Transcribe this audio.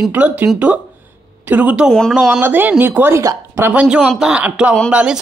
ఇంట్లో తింటూ తిరుగుతూ ఉండడం అన్నది నీ కోరిక. ప్రపంచం అంతా అట్లా ఉండాలి.